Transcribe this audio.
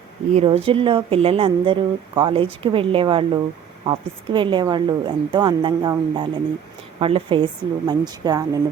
ఈ రోజుల్లో పిల్లలందరూ కాలేజీకి వెళ్ళేవాళ్ళు, ఆఫీస్కి వెళ్ళేవాళ్ళు ఎంతో అందంగా ఉండాలని, వాళ్ళ ఫేస్లు మంచిగా.